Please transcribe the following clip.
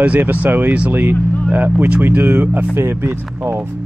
Ever so easily, which we do a fair bit of.